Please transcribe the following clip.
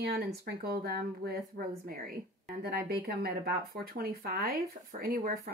And sprinkle them with rosemary. And then I bake them at about 425 for anywhere from